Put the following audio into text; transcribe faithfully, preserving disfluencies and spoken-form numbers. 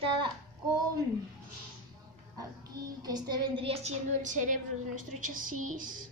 Con aquí, que este vendría siendo el cerebro de nuestro chasis.